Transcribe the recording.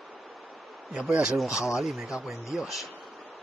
Ya podía ser un jabalí, me cago en Dios.